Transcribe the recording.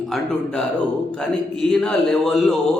అంటుంటారు. కానీ ఈయన లెవెల్లో